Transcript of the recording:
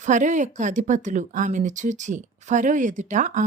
ఫరో యొక్క అధిపతులు ఆమెను చూచి ఫరో ఎదుట.